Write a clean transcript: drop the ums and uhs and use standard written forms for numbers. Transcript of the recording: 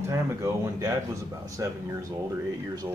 Time ago, when Dad was about 7 years old or 8 years old.